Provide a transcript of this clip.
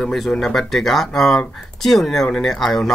မိတ်ဆွေနံပါတ်1ကကြည့်ုံနေနဲ့နည်းနည်းအာရုံ